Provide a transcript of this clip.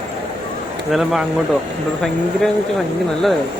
അതെല്ലാം അങ്ങോട്ടോ. ഇവിടെ ഭയങ്കര എന്ന് വെച്ചാൽ ഭയങ്കര നല്ല.